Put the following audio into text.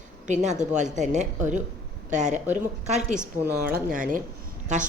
പിന്നെ അതുപോലെ തന്നെ ഒരു 3/4 ടീസ്പൂണോളം ഞാൻ.